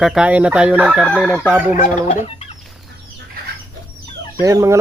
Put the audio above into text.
Kakain na tayo ng karne ng pabo, mga lodi. So yan, mga